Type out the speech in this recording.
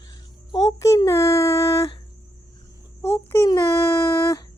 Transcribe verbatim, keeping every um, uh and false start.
Okay na. Okay na.